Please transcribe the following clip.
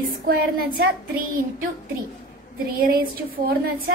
Square എന്ന് വെച്ചാൽ 3 into 3, 3 raise to 4 എന്ന് വെച്ചാൽ.